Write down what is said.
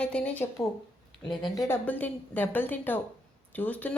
అయితేనే చెప్పు, లేదంటే దెబ్బలు తింటావు. చూస్తున్నా.